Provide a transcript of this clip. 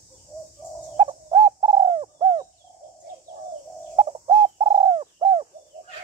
(no speech)